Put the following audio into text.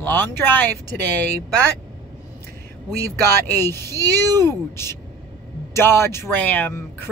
Long drive today, but we've got a huge Dodge Ram.